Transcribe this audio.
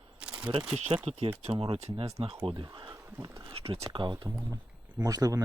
До речі, ще тут я в цьому році не знаходив. От, що цікаво, тому можливо.